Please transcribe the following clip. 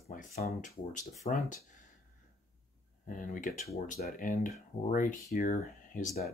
My thumb towards the front, and we get towards that end. Right here is that